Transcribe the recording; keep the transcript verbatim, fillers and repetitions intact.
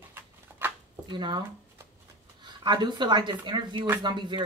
You know? I do feel like this interview is gonna be very